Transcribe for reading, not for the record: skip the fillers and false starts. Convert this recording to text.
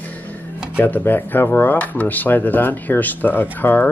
Got the back cover off. I'm going to slide that on. Here's the card.